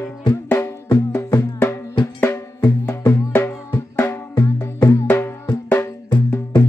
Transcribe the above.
(no speech)